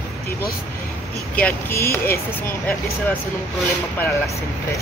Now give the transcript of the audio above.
Y que aquí ese va a ser un problema para las empresas.